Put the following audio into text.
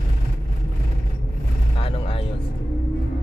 Paanong ayos?